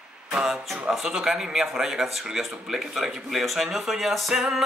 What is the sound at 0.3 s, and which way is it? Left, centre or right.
Speech, centre.